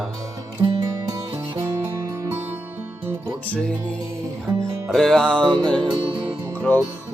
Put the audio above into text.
Uczyni realnym krok.